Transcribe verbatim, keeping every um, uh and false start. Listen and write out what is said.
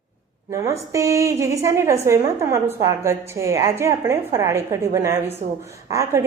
નમસ્તે, જિગીસાની રસોઈમાં તમારું સ્વાગત છે. આજે આપણે ફરાળી કઢી બનાવીશું. આ કઢી.